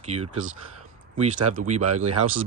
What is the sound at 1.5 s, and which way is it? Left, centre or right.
Speech, centre.